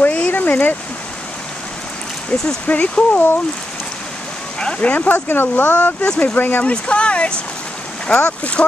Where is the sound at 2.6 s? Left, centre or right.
Left.